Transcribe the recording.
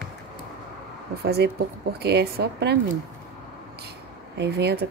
Vou fazer pouco porque é só pra mim. Aí vem outra.